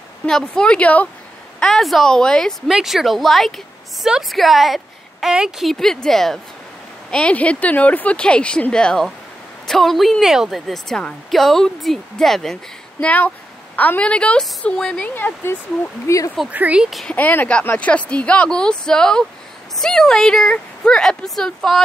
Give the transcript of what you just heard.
Now before we go, as always, make sure to like, subscribe, and keep it Dev. And hit the notification bell. Totally nailed it this time. Go Devin. Now, I'm gonna go swimming at this beautiful creek, and I got my trusty goggles, so see you later for episode 5.